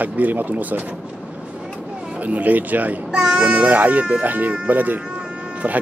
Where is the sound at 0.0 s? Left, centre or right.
Right.